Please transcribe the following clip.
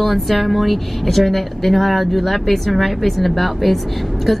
And ceremony, ensuring that they know how to do left face and right face and about face, because